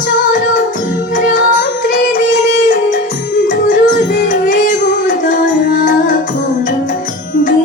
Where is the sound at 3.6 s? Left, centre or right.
Left.